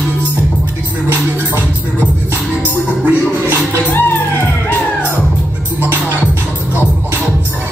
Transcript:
Lipstick, my dick mirror lipstick, my dick mirror lipstick, real.